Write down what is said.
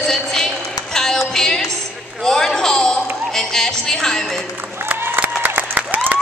Presenting Kyle Pierce, Warren Hall, and Ashley Hyman.